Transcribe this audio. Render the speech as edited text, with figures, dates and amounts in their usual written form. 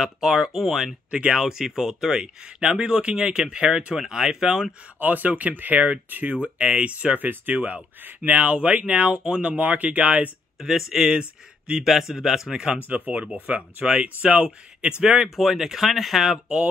Are on the Galaxy Fold3. Now, I'll be looking at it compared to an iPhone, also compared to a Surface Duo. Now, right now on the market, guys, this is the best of the best when it comes to the foldable phones, right? So it's very important to kind of have all